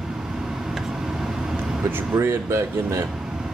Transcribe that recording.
Put your bread back in there.